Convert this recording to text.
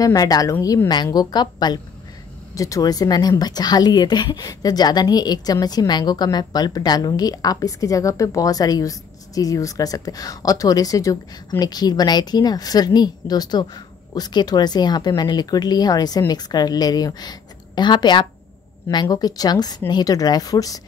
मैं डालूंगी मैंगो का पल्प, जो थोड़े से मैंने बचा लिए थे, जो ज़्यादा नहीं, 1 चम्मच ही मैंगो का मैं पल्प डालूंगी। आप इसकी जगह पे बहुत सारी चीज़ यूज़ कर सकते हैं। और थोड़े से जो हमने खीर बनाई थी ना फिरनी दोस्तों, उसके थोड़े से यहाँ पे मैंने लिक्विड ली है और इसे मिक्स कर ले रही हूँ। यहाँ पे आप मैंगो के चंक्स नहीं तो ड्राई फ्रूट्स।